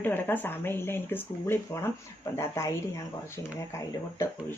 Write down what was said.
കിടക്കാൻ സമയമില്ല, എനിക്ക് സ്കൂളിൽ പോകണം. അപ്പം എന്താ തൈര് ഞാൻ കുറച്ച് ഇങ്ങനെ കയ്യിലോട്ട് ഒഴിച്ചു.